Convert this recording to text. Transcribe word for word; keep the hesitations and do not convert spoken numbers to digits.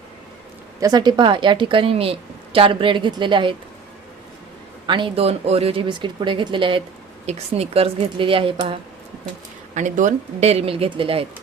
त्यासाठी पहा, या ठिकाणी मी चार ब्रेड घेतलेले आहेत आणि दोन ओरिओचे बिस्किट पुडे घेतलेले आहेत, एक स्निकर्स घेतलेली आहे पहा आणि दोन डेअरी मिल्क घेतलेले आहेत.